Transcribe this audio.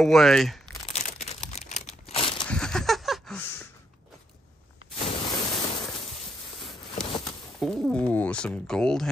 Way. Ooh, some gold.